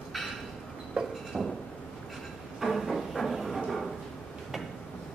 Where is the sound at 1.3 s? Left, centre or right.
Centre.